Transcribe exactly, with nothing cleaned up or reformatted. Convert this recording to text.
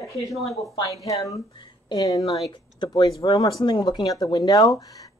Occasionally we'll find him in like the boys' room or something looking out the window.